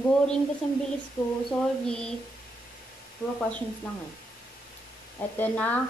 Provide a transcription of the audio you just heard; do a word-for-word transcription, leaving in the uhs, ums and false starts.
Boring kasi ang bilis ko. Sorry. Puro questions lang eh. Ito na.